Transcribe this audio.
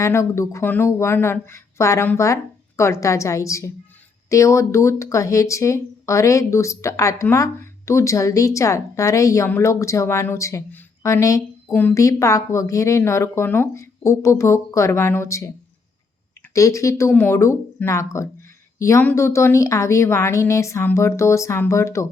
ભયાનક દુઃખોનું વર્ણન વારંવાર કરતા જાય છે. તેઓ દૂત કહે છે, અરે દુષ્ટ આત્મા, તું જલ્દી ચાલ, તારે યમલોક જવાનું છે અને કુંભીપાક વગેરે નરકોનો ઉપભોગ કરવાનો છે, તેથી તું મોડું ના કર. યમદૂતોની આવી વાણીને સાંભળતો સાંભળતો.